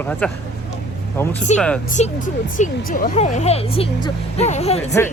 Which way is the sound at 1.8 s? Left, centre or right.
Left.